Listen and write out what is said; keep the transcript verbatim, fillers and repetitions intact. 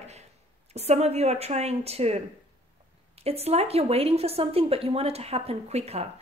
Some of you are trying to, it's like you're waiting for something, but you want it to happen quicker.